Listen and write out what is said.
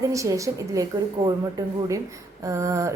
അതിനുശേഷം ഇതിലേക്ക് ഒരു കോഴിമുട്ടയും കൂടിയും.